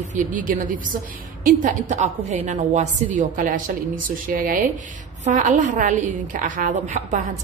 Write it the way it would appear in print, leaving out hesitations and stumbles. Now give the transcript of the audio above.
Dhiigga nadiifiso. Inta aa ku haynana waa sidii oo kale aa shalay iniisoo sheegayay. Fa Allah raalli idinka ahaado. Maxaa u baahan?